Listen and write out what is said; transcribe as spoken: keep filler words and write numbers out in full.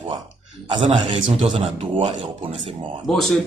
Aza na raison to aza na droit ya koprononcer mot wana? Bon, c'est.